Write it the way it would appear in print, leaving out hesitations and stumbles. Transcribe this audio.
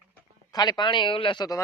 ખાલી પાણી ઉલેસો તો.